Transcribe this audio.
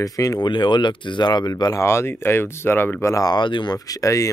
شايفين؟ واللي هيقول لك تزرع بالبلح عادي، أيوه تزرع بالبلح عادي وما فيش اي.